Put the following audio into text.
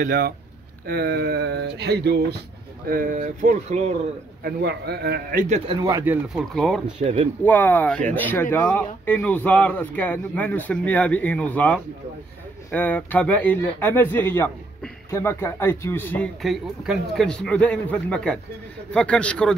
لا الحيدوس، فولكلور، أنواع، عده أنواع ديال الفولكلور ونشاده، اينوزار، ما نسميها بإينوزار، قبائل امازيغيه كما ايتيوسي، كنجتمعوا دائما في هذا المكان، فكنشكروا.